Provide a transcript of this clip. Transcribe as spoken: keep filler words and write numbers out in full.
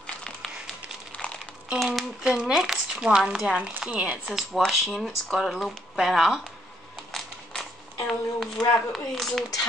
In the next one down here, it says wash in. It's got a little banner and a little rabbit with his little